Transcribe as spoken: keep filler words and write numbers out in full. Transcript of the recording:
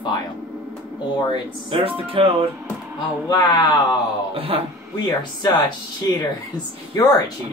File. Or it's... There's the code. Oh, wow. We are such cheaters. You're a cheater.